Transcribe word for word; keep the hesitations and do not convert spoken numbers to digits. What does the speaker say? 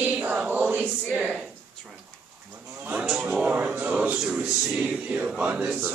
The Holy Spirit. That's right. Much more those who receive the abundance.